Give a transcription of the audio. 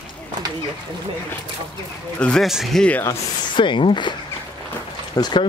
This here, I think, has come.